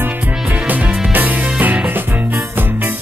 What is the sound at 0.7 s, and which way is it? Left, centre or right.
Music, right.